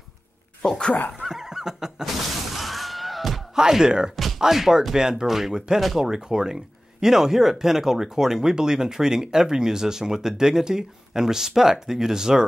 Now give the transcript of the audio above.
Oh, crap. Hi there, I'm Bart Van Burry with Pinnacle Recording. You know, here at Pinnacle Recording, we believe in treating every musician with the dignity and respect that you deserve.